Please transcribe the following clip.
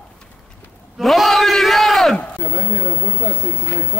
Domovini vjeran! Namjera dočasnicima i.